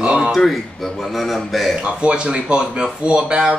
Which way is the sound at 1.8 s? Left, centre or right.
Right.